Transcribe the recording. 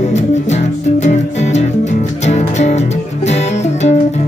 (no speech)